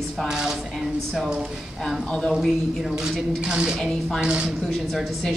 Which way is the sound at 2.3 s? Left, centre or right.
Centre.